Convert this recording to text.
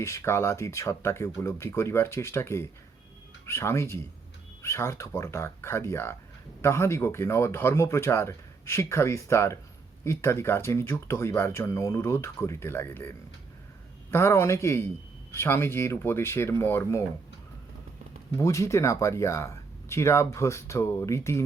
কালাতীত সত্তাকে উপলব্ধি করিবার চেষ্টাকে স্বামীজি স্বার্থপরতা আখ্যা দিয়া তাহাদিগকে ধর্মপ্রচার, শিক্ষা বিস্তার ইত্যাদি কার্যে নিযুক্ত হইবার জন্য অনুরোধ করিতে লাগিলেন। তাহারা অনেকেই স্বামীজির উপদেশের মর্ম বুঝিতে না পারিয়া চিরাভ্যস্ত রীতি।